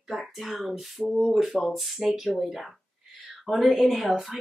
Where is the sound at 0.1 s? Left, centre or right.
Centre.